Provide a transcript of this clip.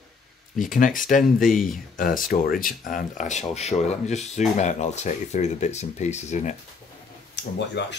You can extend the storage, and I shall show you. Let me just zoom out and I'll take you through the bits and pieces in it and what you actually